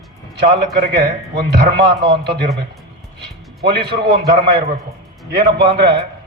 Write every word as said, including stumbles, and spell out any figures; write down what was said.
ಚಾಲಕರಿಗೆ ಒಂದು ಧರ್ಮ ಅನ್ನುವಂಥದ್ದು ಇರಬೇಕು, ಪೊಲೀಸರಿಗೂ ಒಂದು ಧರ್ಮ ಇರಬೇಕು. ಏನಪ್ಪಾ ಅಂದ್ರೆ.